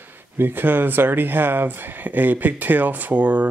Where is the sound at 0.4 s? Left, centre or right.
Right.